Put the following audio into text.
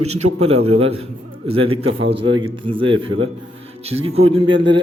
İçin çok para alıyorlar. Özellikle falcılara gittiğinizde yapıyorlar. Çizgi koyduğum yerlere.